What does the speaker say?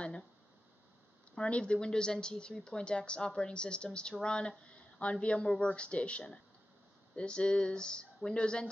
Or any of the Windows NT 3.x operating systems to run on VMware Workstation. This is Windows NT.